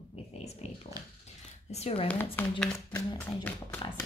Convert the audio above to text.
with these people. Let's do a romance angel for Pisces.